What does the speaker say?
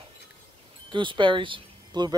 Gooseberries, blueberries.